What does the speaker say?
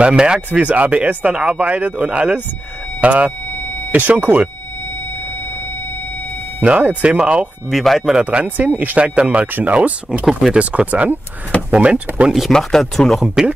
Man merkt, wie das ABS dann arbeitet und alles. Ist schon cool. Na, jetzt sehen wir auch, wie weit wir da dran sind. Ich steige dann mal schön aus und gucke mir das kurz an. Moment, und ich mache dazu noch ein Bild.